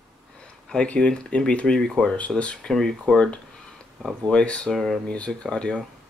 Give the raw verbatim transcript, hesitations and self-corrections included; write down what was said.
HiQ M P three recorder. So this can record uh, voice or music audio.